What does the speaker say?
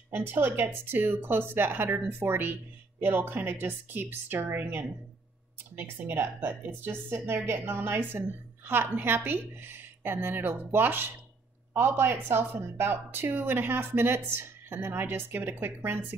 Until it gets to close to that 140, it'll kind of just keep stirring and mixing it up. But it's just sitting there getting all nice and hot and happy. And then it'll wash all by itself in about 2.5 minutes. And then I just give it a quick rinse.